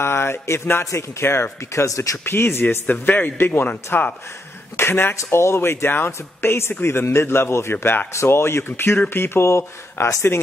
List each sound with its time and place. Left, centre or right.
0.0 s speech: left
0.8 s speech: left
2.2 s a man's voice: left
5.1 s speech: left